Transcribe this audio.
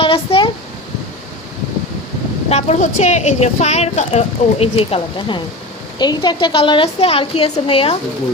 আছে। তারপর হচ্ছে এই যে ফায়ার, ও এই যে কালারটা, হ্যাঁ এইটা একটা কালার আছে। আর কি আছে ভাইয়া?